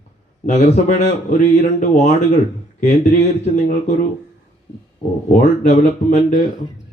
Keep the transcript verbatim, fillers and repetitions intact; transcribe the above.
നഗരസഭയുടെ ഒരു ഈ രണ്ട് വാർഡുകൾ കേന്ദ്രീകരിച്ച് നിങ്ങൾക്കൊരു ഓൾ ഡെവലപ്മെൻറ്റ്.